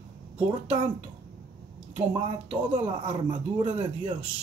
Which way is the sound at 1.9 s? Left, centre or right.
Right.